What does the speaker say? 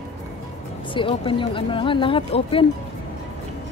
Si open yung ano, lahat open.